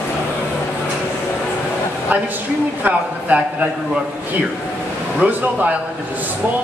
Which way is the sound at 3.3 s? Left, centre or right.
Right.